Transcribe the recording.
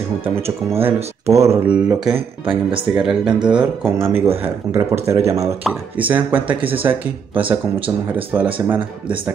Junta mucho con modelos, por lo que van a investigar al vendedor con un amigo de Haru, un reportero llamado Akira, y se dan cuenta que Sasaki pasa con muchas mujeres toda la semana,